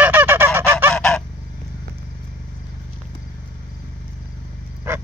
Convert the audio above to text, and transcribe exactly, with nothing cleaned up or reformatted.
(no speech)